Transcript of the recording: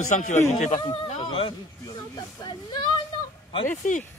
Sens qu'il va gicler partout. Non, papa, non, non. Mais si.